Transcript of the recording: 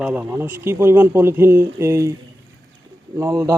বাবা, মানুষ কি পরিমাণ পলিথিন এই নলডাঙ্গা।